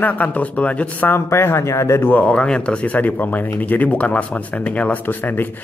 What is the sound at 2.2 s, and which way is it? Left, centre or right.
Speech, left.